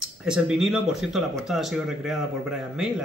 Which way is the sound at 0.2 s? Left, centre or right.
Centre.